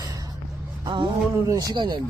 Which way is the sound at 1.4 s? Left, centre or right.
Right.